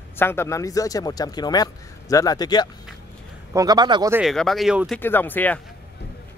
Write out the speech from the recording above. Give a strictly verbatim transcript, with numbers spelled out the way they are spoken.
Xăng tầm năm lít rưỡi trên một trăm ki lô mét, rất là tiết kiệm. Còn các bác nào có thể các bác yêu thích cái dòng xe.